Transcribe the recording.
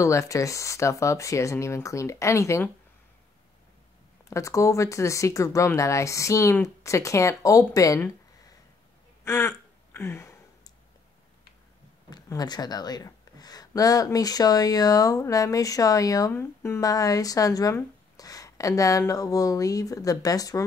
Left her stuff up. She hasn't even cleaned anything. Let's go over to the secret room that I seem to can't open. I'm gonna try that later. Let me show you my son's room. And then we'll leave the best room.